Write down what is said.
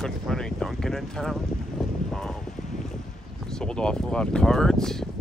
Couldn't find any Dunkin' in town. Sold off a lot of cards.